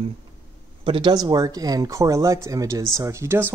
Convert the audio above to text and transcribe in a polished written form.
But it does work in CoreELEC images, so if you just